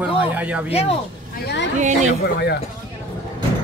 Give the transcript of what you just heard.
Allá, allá viene. Allá fueron allá.